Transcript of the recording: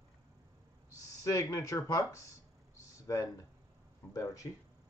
Signature pucks, Sven Baertschi.